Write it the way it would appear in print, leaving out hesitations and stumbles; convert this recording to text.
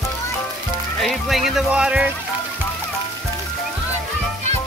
Are you playing in the water?